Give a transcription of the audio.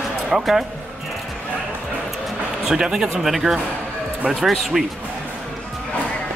Okay. So you definitely get some vinegar, but it's very sweet.